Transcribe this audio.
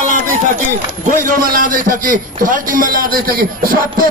लाँदैछ कि गहिरोमा लाँदैछ कि खाल्टीमा लाँदैछ कि सत्य।